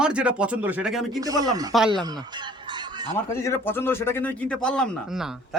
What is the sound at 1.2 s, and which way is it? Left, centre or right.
Speech, centre.